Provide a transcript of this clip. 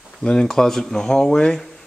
Linen closet in the hallway.